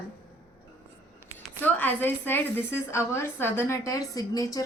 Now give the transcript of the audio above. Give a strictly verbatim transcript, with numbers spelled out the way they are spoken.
So as I said, this is our Southern Attire signature.